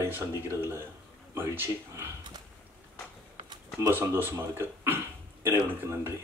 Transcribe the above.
சந்திக்கிறதுல மகிழ்ச்சி, ரொம்ப சந்தோஷமாக இருக்குது. இறைவனுக்கு நன்றி.